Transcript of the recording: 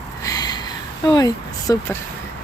Ой, супер.